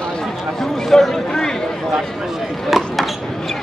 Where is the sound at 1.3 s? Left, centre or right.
Left.